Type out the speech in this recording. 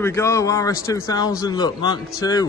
Here we go, RS2000, look, Mark II.